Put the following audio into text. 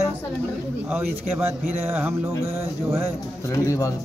और इसके बाद फिर हम लोग जो है।